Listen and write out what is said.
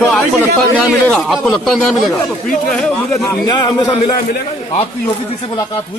तो आपको लगता है न्याय मिलेगा? आपको लगता है न्याय मिलेगा? पीठ रहे, मुझे न्याय हमेशा मिला है, मिलेगा। आपकी योगी जी से मुलाकात हुई?